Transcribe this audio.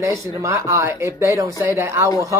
Nation in my eye. If they don't say that, I will.